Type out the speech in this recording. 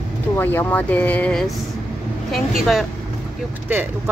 あとは山です。天気が良くてよか